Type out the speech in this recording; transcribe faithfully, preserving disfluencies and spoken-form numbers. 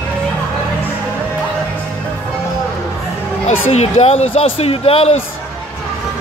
I see you, Dallas. I see you, Dallas.